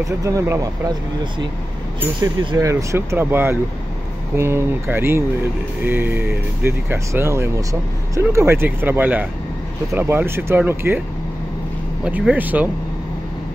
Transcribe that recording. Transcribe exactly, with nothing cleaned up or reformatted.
Estou tentando lembrar uma frase que diz assim: se você fizer o seu trabalho com carinho, e, e dedicação, emoção, você nunca vai ter que trabalhar. O seu trabalho se torna o quê? Uma diversão.